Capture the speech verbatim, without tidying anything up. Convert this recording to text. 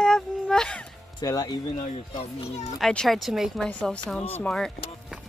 Stella, even now you stop me. I tried to make myself sound smart.